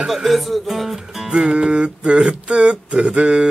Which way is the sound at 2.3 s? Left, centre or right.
Right.